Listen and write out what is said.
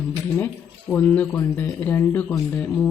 നമ്പറിനെ 1 കൊണ്ട്, 2 കൊണ്ട്,